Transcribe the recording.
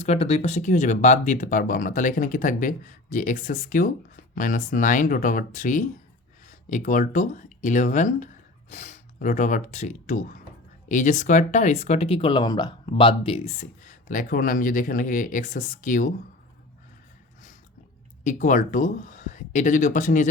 স্কোয়ারটা দুই পাশে কী হয়ে যাবে? বাদ দিতে পারবো আমরা। তাহলে এখানে কি থাকবে যে x cube minus 9 root over 3 equal to 11 root over 3 2। এই যে স্কোয়ারটা আর এই স্কোয়ারটা কী করলাম আমরা? বাদ দিয়ে দিচ্ছি। তাহলে এখন আমি যদি এখানে x cube equal to এটা যদি ওপাশে নিয়ে যাই।